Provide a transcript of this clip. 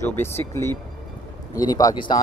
जो बेसिकली यानी पाकिस्तान।